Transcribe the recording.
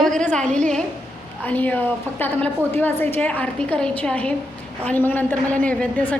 वगैरे झालेली आहे आणि फक्त आता मला पोथी वाचायची आहे, आरती करायची आहे आणि मग नंतर मला नैवेद्यासाठी.